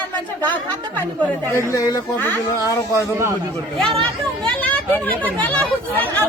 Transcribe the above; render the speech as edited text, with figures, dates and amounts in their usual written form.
মানুষের গা খাদ্য পানি করে দেয়। এগুলো কতদিন আরো কয়জন ক্ষতি করতে? এর আগেও মেলা দিন হলো, মেলা হুজুরের।